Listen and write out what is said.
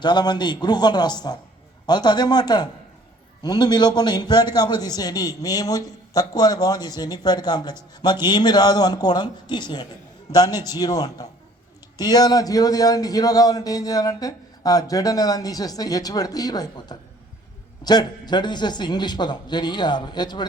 చాలామంది గ్రూప్ 1 రాస్తారు, వాళ్ళతో అదే మాట్లాడాను. ముందు మీ లోపల ఇన్ఫీరియారిటీ కాంప్లెక్స్ తీసేయండి, మేము తక్కువ అనే భావన తీసేయండి, ఇన్ఫీరియారిటీ కాంప్లెక్స్ మాకు ఏమి రాదు అనుకోవడం తీసేయండి, దాన్ని జీరో అంటాం. తీయాలా, జీరో తీయాలంటే హీరో కావాలంటే ఏం చేయాలంటే ఆ జెడ్ అనే దాన్ని తీసేస్తే హెచ్ పెడితే హీరో అయిపోతుంది. జెడ్ తీసేస్తే ఇంగ్లీష్ పదం ZER, H పెడితే.